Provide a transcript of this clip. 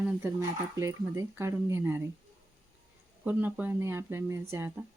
नंतर मी आता प्लेटमध्ये काढून घेणार आहे. पूर्णपणे आपल्या मिरच्या आता.